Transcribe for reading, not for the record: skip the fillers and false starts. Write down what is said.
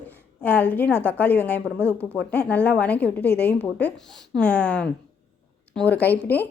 Already நான் தக்காளி வெங்காயம் போடும்போது உப்பு போட்டேன். நல்லா வணக்கி விட்டுட்டு இதையும் போட்டு ஒரு கைப்பிடி.